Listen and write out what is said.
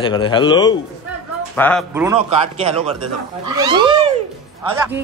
Hello Bruno काट के hello करते सब। आजा।